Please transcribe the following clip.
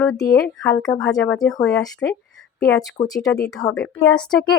দিয়ে হালকা ভাজা ভাজা হয়ে আসলে পেঁয়াজ কুচিটা দিতে হবে। পেঁয়াজটাকে।